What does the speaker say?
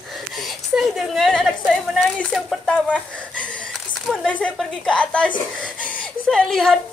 Saya dengar anak saya menangis yang pertama. Spontan saya pergi ke atas. Saya lihat.